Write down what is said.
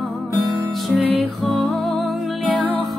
水红了。